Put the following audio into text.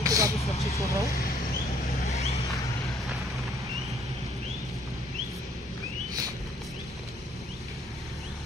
के बाद सुरक्षित छोड़ रहा हूँ।